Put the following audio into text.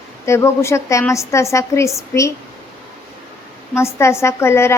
तर बघू शकताय, मस्त असा क्रिस्पी, मस्त असा कलर.